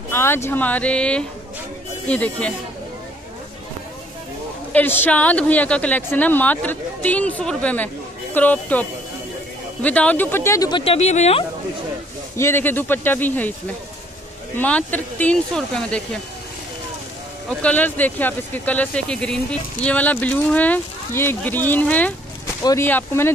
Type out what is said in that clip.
आज हमारे ये देखिए इरशाद भैया का कलेक्शन है, मात्र 300 रुपए में crop top without दुपट्टा। दुपट्टा भी है भैया, ये देखिए दुपट्टा भी है इसमें, मात्र 300 रुपए में। देखिए और कलर्स देखिए आप इसके कलर्स, एक ग्रीन भी, ये वाला ब्लू है, ये ग्रीन है, और ये आपको मैंने।